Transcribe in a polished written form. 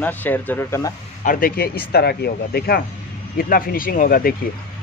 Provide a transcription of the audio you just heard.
Share जरूर करना। और देखिए इस तरह की होगा, देखा इतना फिनिशिंग होगा, देखिए।